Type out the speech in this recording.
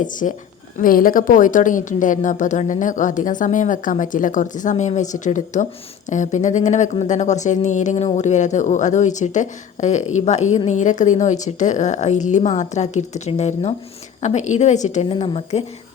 വെച്ച് വെയിലൊക്കെ പോയി തുടങ്ങിയിട്ടുണ്ടായിരുന്നു. അപ്പോൾ അതുകൊണ്ട് തന്നെ അധികം സമയം വെക്കാൻ പറ്റില്ല, കുറച്ച് സമയം വെച്ചിട്ടെടുത്തു. പിന്നെ ഇതിങ്ങനെ വെക്കുമ്പോൾ തന്നെ കുറച്ച് നീരിങ്ങനെ ഊറി വരും. അത് ഒഴിച്ചിട്ട് ഈ നീരൊക്കെ ഇതിൽ നിന്ന് ഒഴിച്ചിട്ട് ഇല്ലി മാത്രമാക്കി എടുത്തിട്ടുണ്ടായിരുന്നു. അപ്പോൾ ഇത് വെച്ചിട്ട് തന്നെ നമുക്ക്